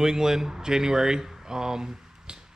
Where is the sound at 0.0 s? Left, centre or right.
Centre.